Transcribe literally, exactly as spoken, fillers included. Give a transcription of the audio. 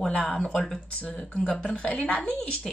ወላ ንቆልዑት ክንገብር ንኽእል ኢና ንእሽተይ።